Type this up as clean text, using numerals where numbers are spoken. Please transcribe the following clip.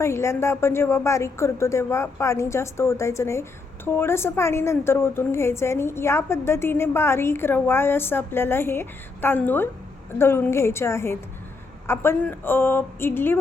पहिल्यांदा आपण जेव्हा बारीक करतो तेव्हा पाणी जास्त ओतायचं नाही, थोडंसं पाणी नंतर ओतून घ्यायचं आहे आणि या पद्धतीने बारीक रवाळ असं आपल्याला हे तांदूळ दळून घ्यायचे आहेत. आपण इडली.